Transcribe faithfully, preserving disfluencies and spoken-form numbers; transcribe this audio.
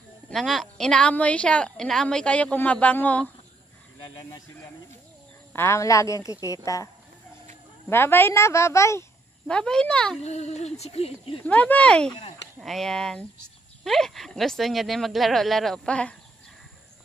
Nanga, inaamoy siya, inaamoy kayo kung mabango. Kilala na sila niya. Ah, lagi ang kikita. Bye-bye na, bye-bye. Bye-bye na. Bye-bye. Ayan. Gusto niya din maglaro-laro pa.